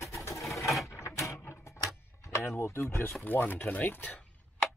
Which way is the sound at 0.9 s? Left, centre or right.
Left.